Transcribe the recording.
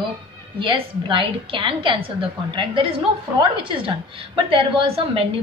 Yes, bride can cancel the contract. There is no fraud which is done, but there was a